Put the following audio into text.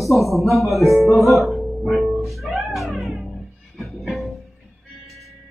ストーンズのナンバーです。どうぞ。はい。